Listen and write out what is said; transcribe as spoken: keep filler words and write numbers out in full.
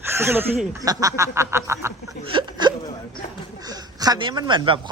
ไม่ใช่รถพี่ คันนี้มันเหมือนแบบ